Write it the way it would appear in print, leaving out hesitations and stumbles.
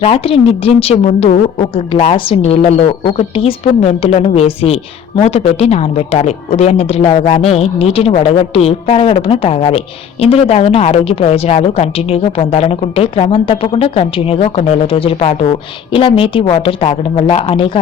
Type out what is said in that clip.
రాత్రి నిద్రించే ముందు ఒక గ్లాసు నీళ్లలో ఒక టీ స్పూన్ మెంతులను వేసి మూత పెట్టి నానబెట్టాలి. ఉదయం నిద్రలేవగానే నీటిని వడగట్టి పరగడుపున తాగాలి. ఇందులో దాగున్న ఆరోగ్య ప్రయోజనాలు కంటిన్యూగా పొందాలనుకుంటే క్రమం తప్పకుండా కంటిన్యూగా ఒక నెల రోజుల పాటు ఇలా మేతి వాటర్ తాగడం వల్ల అనేక